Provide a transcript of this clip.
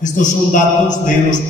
Estos son datos de los